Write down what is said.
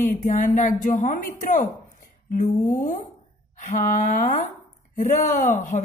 ધ્યાન રાખજો હો મિત્રો. લુ હા ર. હવે.